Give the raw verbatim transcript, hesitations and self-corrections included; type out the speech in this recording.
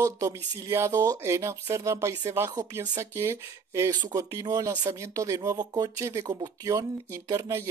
Domiciliado en Ámsterdam, Países Bajos, piensa que eh, su continuo lanzamiento de nuevos coches de combustión interna y